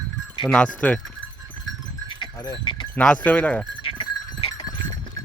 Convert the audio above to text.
तो नाचतोय. अरे. नाचतोय का?